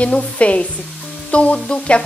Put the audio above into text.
No Face, tudo que